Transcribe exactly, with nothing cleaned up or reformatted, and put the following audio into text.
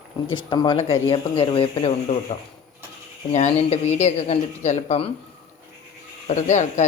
എനിക്കിഷ്ടം പോലെ കരിയേപ്പും കറിവേപ്പിലും ഉണ്ട് കേട്ടോ. അപ്പം ഞാൻ എന്റെ വീഡിയോ ഒക്കെ കണ്ടിട്ട് ചിലപ്പം വെറുതെ ആൾക്കാർ.